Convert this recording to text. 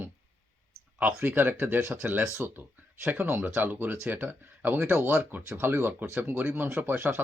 আফ্রিকার একটা দেশ আছে লেসোতো, সেখানেও আমরা চালু করেছি এটা, এবং এটা ওয়ার্ক করছে, ভালোই ওয়ার্ক করছে, এবং গরিব মানুষের পয়সা।